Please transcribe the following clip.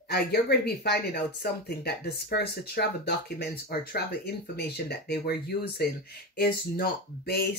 You're going to be finding out something that this person travel documents or travel information that they were using is not based.